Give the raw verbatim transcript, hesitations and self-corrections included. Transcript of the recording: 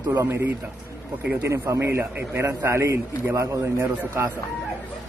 Lo amerita, porque ellos tienen familia, esperan salir y llevar algo de dinero a su casa.